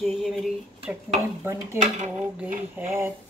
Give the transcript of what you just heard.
ये मेरी चटनी बन के हो गई है।